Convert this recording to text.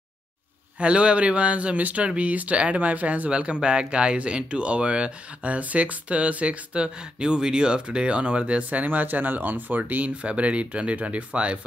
Hello everyone, so Mr. Beast and my fans, welcome back guys into our sixth new video of today on our The Cinema channel on 14 February 2025.